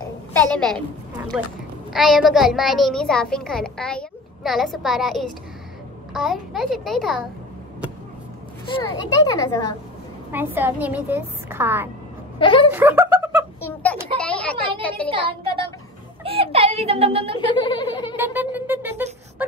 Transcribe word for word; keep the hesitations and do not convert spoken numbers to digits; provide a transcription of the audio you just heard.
पहले मैं। हाँ, बोल। I am a girl. My name is Afreen Khan. I am Nala Sopara East. और बस इतना ही था। हाँ, इतना ही था ना Soha. My surname is Khan. इतना इतना ही आता। My name is Khan. कदम। पहले भी दम दम दम दम दम दम दम दम दम। पर।